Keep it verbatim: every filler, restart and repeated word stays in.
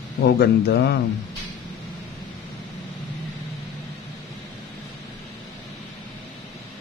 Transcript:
Oh, ganda.